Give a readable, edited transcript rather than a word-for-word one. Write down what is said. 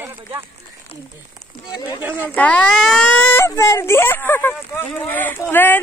¡Ah! ¡Perdió!